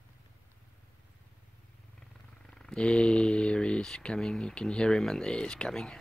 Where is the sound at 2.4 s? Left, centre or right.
Centre.